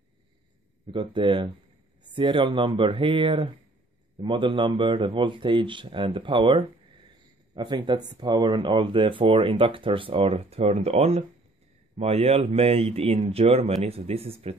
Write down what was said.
We got the serial number here, the model number, the voltage and the power. I think that's the power when all the four inductors are turned on. Mayel, made in Germany, so this is pretty